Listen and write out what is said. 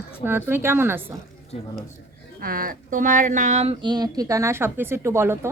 তুমি কেমন আছো? জি, ভালো আছি। তোমার নাম, ঠিকানা সব কিছু একটু বলো তো।